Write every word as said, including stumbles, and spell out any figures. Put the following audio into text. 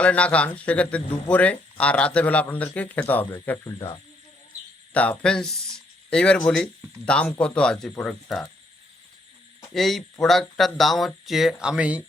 না খান, সেক্ষেত্রে দুপুরে আর রাতের বেলা আপনাদেরকে খেতে হবে ক্যাপসুলটা। তা ফ্রেন্ডস, এইবার বলি দাম কত আছে প্রোডাক্টটার। এই প্রোডাক্টটার দাম হচ্ছে, আমি।